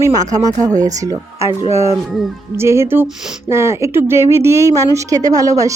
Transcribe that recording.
মাখা মাখা হয়েছিল। আর যেহেতু একটু গ্রেভি দিয়েই মানুষ খেতে ভালোবাসে।